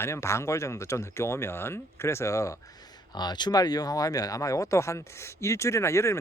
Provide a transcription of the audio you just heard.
아니면 반골 정도 좀 늦게 오면. 그래서 주말 이용하고 하면 아마 이것도 한 일주일이나 열흘.